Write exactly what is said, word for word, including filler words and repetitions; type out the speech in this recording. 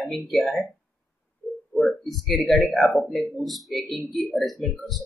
Timing क्या है और इसके रिगार्डिंग आप अपने गुड्स पैकिंग की अरेंजमेंट कर सकते हैं।